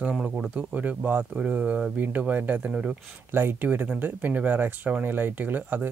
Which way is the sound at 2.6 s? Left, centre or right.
Centre.